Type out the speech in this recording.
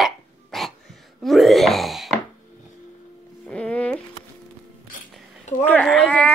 Come on, boys.